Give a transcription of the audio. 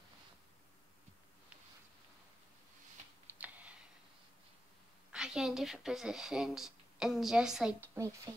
I get in different positions and just like make